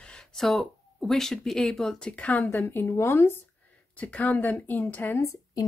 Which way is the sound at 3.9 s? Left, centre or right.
Centre.